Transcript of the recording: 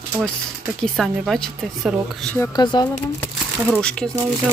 Ось такі самі, бачите, сирок, що я казала вам. Грушки знову взяла.